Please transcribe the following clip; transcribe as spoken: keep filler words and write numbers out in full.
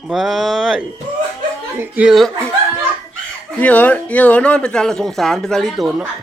ไม่ อีเออ อีเอออีเออนอนเป็นตาละสงสารเป็นตาลิโตนเนาะ